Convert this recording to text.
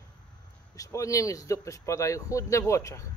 Spodnie mi z dupy spadają, chudne w oczach.